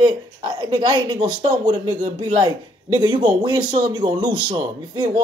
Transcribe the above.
Nigga, I ain't even gonna stunt with a nigga and be like, nigga, you gonna win some, you gonna lose some. You feel what?